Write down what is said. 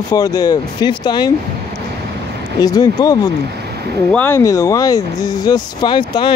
For the fifth time, he's doing poop. Why, Milo? Why? This is just 5 times.